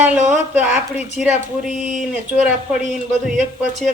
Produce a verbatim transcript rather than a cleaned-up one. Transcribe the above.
હાલો, તો આપણી જીરાપુરી ને ચોરાફળી ને બધું એક પછી એક.